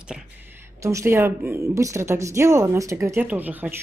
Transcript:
Потому что я быстро так сделала. Настя говорит, я тоже хочу.